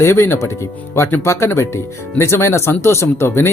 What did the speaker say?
ఏవైనప్పటికీ వాటిని పక్కన పెట్టి నిజమైన సంతోషంతో వినయ.